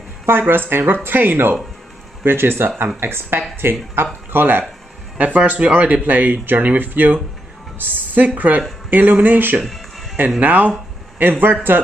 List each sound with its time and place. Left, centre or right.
0.3 s speech: right
5.1 s a woman's voice: right
9.6 s music: centre
10.4 s speech: right